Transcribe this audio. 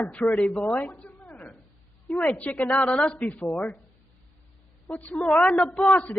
Pretty boy. What's the matter? You ain't chickened out on us before. What's more, I'm the boss of